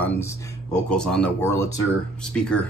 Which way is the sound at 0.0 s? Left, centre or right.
Centre.